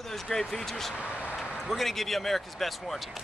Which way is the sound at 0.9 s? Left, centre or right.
Left.